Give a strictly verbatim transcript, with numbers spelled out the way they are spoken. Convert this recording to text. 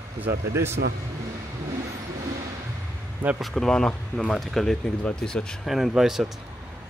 Zadnje desno. Nepoškodovano, pnevmatika letnik dva tisoč enaindvajset.